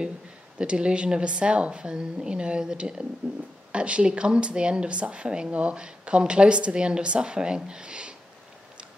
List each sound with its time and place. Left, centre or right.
0.6 s speech: right